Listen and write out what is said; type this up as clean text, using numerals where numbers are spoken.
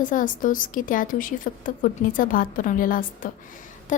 असा असतोच की त्या दिवशी फक्त फोडणीचा भात बनवलेला असतं. तर.